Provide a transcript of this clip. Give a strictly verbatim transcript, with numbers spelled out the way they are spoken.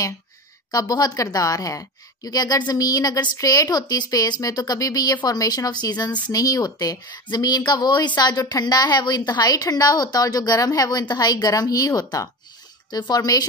का बहुत किरदार है, क्योंकि अगर ज़मीन अगर स्ट्रेट होती स्पेस में, तो कभी भी ये formation of seasons नहीं होते। ज़मीन का वो हिस्सा जो ठंडा है, वो इंतहाई ठंडा होता और जो गर्म है, वो इंतहाई गर्म ही होता। तो फॉर्मेशन।